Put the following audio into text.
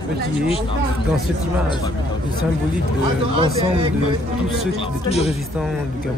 Qui est dans cette image, le symbolique de l'ensemble de tous les résistants du Cameroun.